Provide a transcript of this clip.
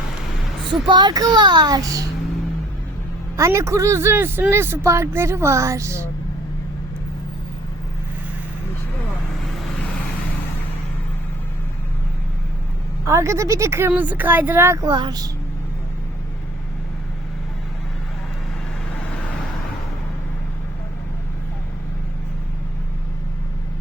Su parkı var. Anne, kruzun üstünde su parkları var. Yeşil olan. Arkada bir de kırmızı kaydırak var.